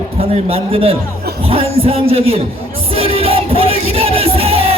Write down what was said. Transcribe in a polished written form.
판을 만드는 환상적인 스리런포를 기대하면서.